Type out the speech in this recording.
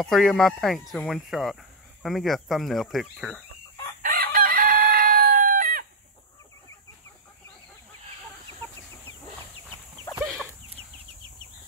Three of my paints in one shot. Let me get a thumbnail picture.